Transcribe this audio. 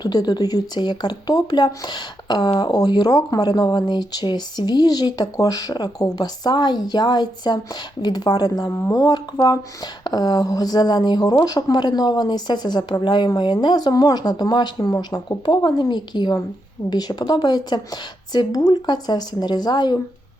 Туди додаються є картопля, огірок маринований чи свіжий, також ковбаса, яйця, відварена морква, зелений горошок маринований. Все це заправляю майонезом, можна домашнім, можна купованим, який вам більше подобається. Цибулька, це все нарізаю.